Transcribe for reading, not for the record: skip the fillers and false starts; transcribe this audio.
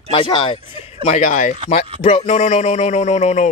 My guy. My guy. My bro. No, no, no, no, no, no, no, no, no.